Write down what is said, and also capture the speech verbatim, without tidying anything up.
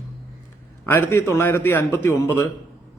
ആയിരത്തി തൊള്ളായിരത്തി അൻപത്തി ഒമ്പത്.